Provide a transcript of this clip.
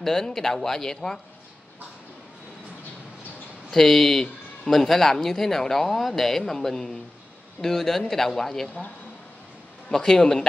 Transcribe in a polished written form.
Đến cái đạo quả giải thoát thì mình phải làm như thế nào đó để mà mình đưa đến cái đạo quả giải thoát. Mà khi mà mình